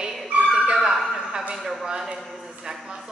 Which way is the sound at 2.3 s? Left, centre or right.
Centre.